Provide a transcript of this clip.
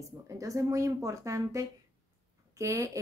Entonces es muy importante que